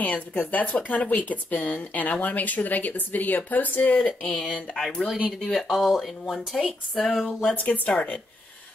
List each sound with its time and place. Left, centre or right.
0.0 s speech: left
4.0 s speech: left
4.7 s speech: centre
7.4 s speech: left